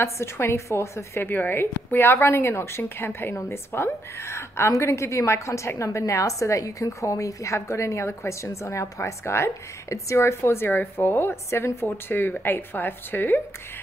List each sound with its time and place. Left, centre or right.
0.0 s a woman's voice: left